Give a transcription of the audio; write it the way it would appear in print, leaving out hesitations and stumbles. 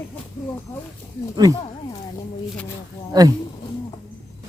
ครัวเขา ยังบ่มีครอบครัว เอ้ย